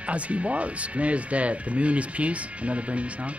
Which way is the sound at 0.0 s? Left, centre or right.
Right.